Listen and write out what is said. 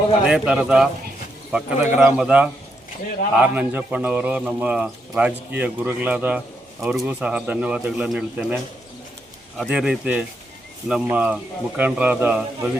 ಅದೇ ಥರದ ಪಕ್ಕದ ಗ್ರಾಮದ ಆರ್ ನಂಜಪ್ಪಣ್ಣವರು ನಮ್ಮ ರಾಜಕೀಯ ಗುರುಗಳಾದ ಅವ್ರಿಗೂ ಸಹ ಧನ್ಯವಾದಗಳನ್ನು ಹೇಳ್ತೇನೆ. ಅದೇ ರೀತಿ ನಮ್ಮ ಮುಖಂಡರಾದ ರವಿ.